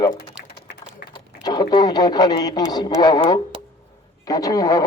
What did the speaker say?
যতই যেখানে ED CBI হোক, কিছুই হবে।